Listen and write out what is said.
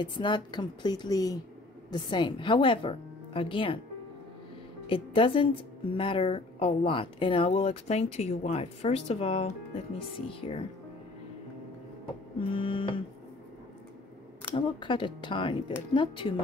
It's not completely the same. However, again, it doesn't matter a lot, and I will explain to you why. First of all, let me see here. I will cut a tiny bit, not too much.